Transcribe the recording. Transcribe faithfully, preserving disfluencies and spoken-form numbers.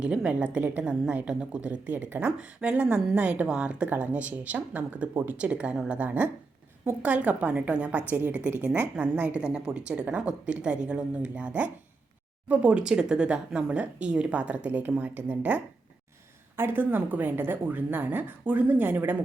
വെള്ളത്തിലിട്ട് നന്നായിട്ടൊന്ന് കുതിർത്തിയെടുക്കണം. വെള്ളം നന്നായിട്ട് വാർത്ത് കളഞ്ഞ ശേഷം നമുക്കിത് പൊടിച്ചെടുക്കാനുള്ളതാണ്. മുക്കാൽ കപ്പാണ് കേട്ടോ ഞാൻ പച്ചരി എടുത്തിരിക്കുന്നത്. നന്നായിട്ട് തന്നെ പൊടിച്ചെടുക്കണം, ഒത്തിരി തരികളൊന്നുമില്ലാതെ. ഇപ്പോൾ പൊടിച്ചെടുത്തത് ഇതാ നമ്മൾ ഈ ഒരു പാത്രത്തിലേക്ക് മാറ്റുന്നുണ്ട്. അടുത്തത് നമുക്ക് വേണ്ടത് ഉഴുന്നാണ്. ഉഴുന്ന് ഞാനിവിടെ